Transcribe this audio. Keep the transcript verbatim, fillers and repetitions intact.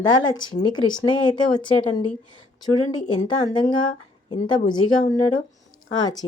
అందాల చిన్ని కృష్ణయ్య అయితే వచ్చాడండి. చూడండి ఎంత అందంగా ఎంత బుజ్జిగా ఉన్నాడో. ఆ.